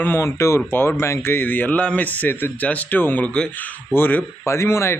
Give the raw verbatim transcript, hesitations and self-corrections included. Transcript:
Mount, ஒரு power பேங்க்கு, இது எல்லாமே சேர்த்து ஜஸ்ட்டு உங்களுக்கு ஒரு பதிமூணாயிரத்தி.